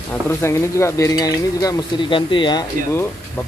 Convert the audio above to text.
Nah, terus yang ini juga bearing yang ini juga mesti diganti ya, Ibu.